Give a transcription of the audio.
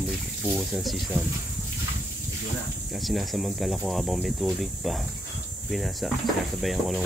May buhusan si Sam. Kaya sinasamantala ko habang may tubig pa. Sinasabayan ko ng